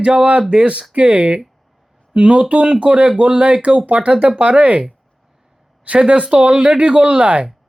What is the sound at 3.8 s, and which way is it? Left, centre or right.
Speech, right.